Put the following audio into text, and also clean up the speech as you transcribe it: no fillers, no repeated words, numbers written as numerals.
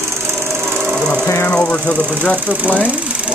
I'm going to pan over to the projector plane.